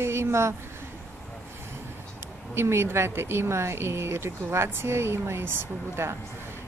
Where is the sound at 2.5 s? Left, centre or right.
Right.